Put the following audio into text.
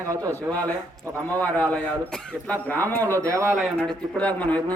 కావచ్చు, ఒక శివాలయం, ఒక అమ్మవారి ఆలయాలు, ఇట్లా గ్రామంలో దేవాలయం నడిస్తే ఇప్పుడు దాకా మనం.